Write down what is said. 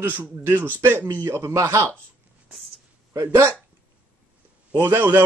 Disrespect me up in my house. Right? That. What was that? Was that?